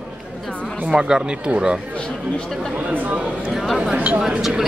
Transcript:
Numai garnitură.